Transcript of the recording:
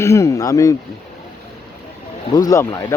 আমি বুঝলাম না এটা।